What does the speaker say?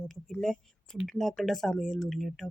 അപ്പോൾ പിന്നെ ഫുഡ് ഉണ്ടാക്കേണ്ട സമയമൊന്നുമില്ല കേട്ടോ.